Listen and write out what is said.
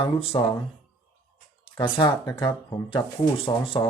งรุด2กาชาตินะครับ ผมจับคู่ 2 2